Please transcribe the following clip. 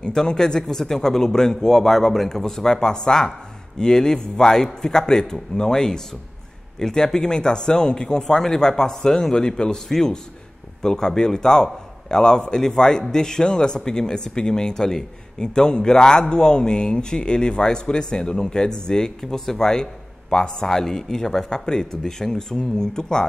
Então não quer dizer que você tem o cabelo branco ou a barba branca, você vai passar e ele vai ficar preto. Não é isso. Ele tem a pigmentação que conforme ele vai passando ali pelos fios, pelo cabelo e tal, ele vai deixando esse pigmento ali. Então, gradualmente, ele vai escurecendo. Não quer dizer que você vai passar ali e já vai ficar preto, deixando isso muito claro.